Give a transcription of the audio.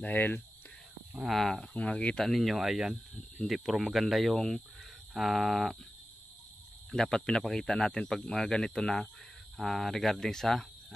Dahil kung makikita ninyo, ayan, hindi puro maganda yung dapat pinapakita natin pag mga ganito na regarding sa